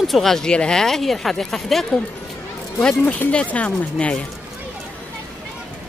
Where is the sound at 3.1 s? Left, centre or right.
Centre.